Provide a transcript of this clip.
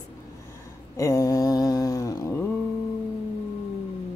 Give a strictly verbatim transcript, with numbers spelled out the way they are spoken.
And ooh.